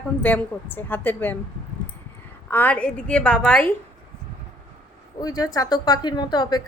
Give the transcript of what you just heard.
এখন ব্যায়াম করছে, হাতের ব্যায়াম। আর এদিকে বাবাই ওই যে চাতক পাখির মতো অপেক্ষা।